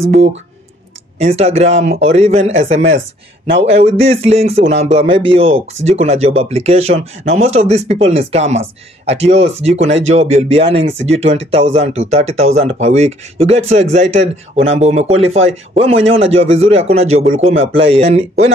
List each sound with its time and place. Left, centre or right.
0.0 s speech: right
3.4 s speech: right
3.7 s speech: right